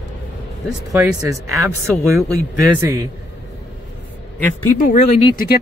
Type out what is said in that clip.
This place is absolutely busy. If people really need to get